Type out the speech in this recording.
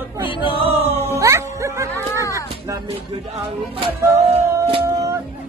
Pinoy. Lami jud ang balot.